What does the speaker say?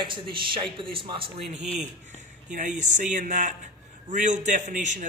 Of this shape of this muscle in here. You know, you're seeing that real definition of